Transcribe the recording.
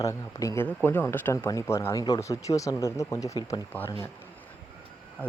அப்படிங்கிறத கொஞ்சம் அண்டர்ஸ்டாண்ட் பண்ணி பாருங்கள். அவங்களோட சுச்சுவேஷன்லேருந்து கொஞ்சம் ஃபீல் பண்ணி பாருங்கள். அது.